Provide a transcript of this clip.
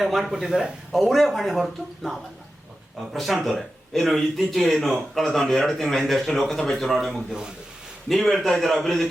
ಮಾಡಿಕೊಟ್ಟಿದ್ದಾರೆ. ಅವರೇ ಹೊಣೆ ಹೊರತು ನಾವಲ್ಲ. ಪ್ರಶಾಂತ್ ಅವರೇ, ಏನು ಇತ್ತೀಚೆಗೆ ಏನು ಕಳೆದ ಒಂದು 2 ತಿಂಗಳ ಹಿಂದೆ ಅಷ್ಟೇ ಲೋಕಸಭೆ ಚುನಾವಣೆ ಮುಗಿದಿರುವಂಥದ್ದು. ನೀವು ಹೇಳ್ತಾ ಇದ್ದೀರಾ ಅಭಿವೃದ್ಧಿ.